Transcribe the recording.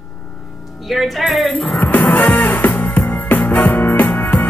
Your turn.